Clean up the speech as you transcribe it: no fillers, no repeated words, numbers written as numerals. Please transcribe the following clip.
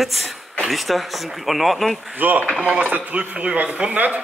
Jetzt, Lichter sind in Ordnung. So, guck mal, was der Prüfer gefunden hat.